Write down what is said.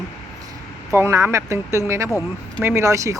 ฟองน้ำแบบตึงๆเลยนะผมไม่มีรอยฉีก